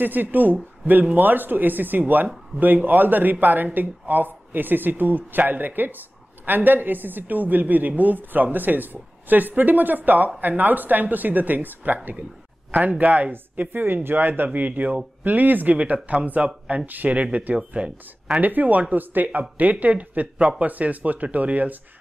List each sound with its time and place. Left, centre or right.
0.0 s speech: right
13.3 s speech: right
17.7 s speech: centre
18.4 s speech: right